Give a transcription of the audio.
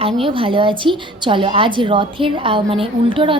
আমিও ভালো আছি। চলো আজ রথের মানে উল্টো রথ।